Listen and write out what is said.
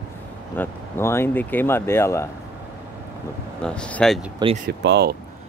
Não ainda em Queimadela, na sede principal.